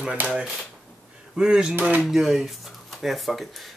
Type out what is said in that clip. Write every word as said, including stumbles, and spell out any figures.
My knife. Where's my knife? Yeah, fuck it.